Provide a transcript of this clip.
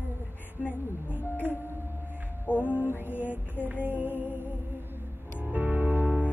Men nekken om jeg gret.